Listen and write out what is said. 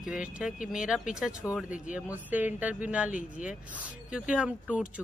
Request है कि मेरा पीछा छोड़ दीजिए, मुझसे इंटरव्यू ना लीजिए, क्योंकि हम टूट चुके।